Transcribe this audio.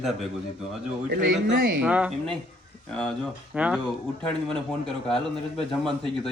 ભેગું સીધું હજુ એટલે એમ નહીં. એમ નહીં. જો જો ઉઠાડીને મને ફોન કર્યો કે હાલો નરેશભાઈ, જમવાનું થઈ ગયું.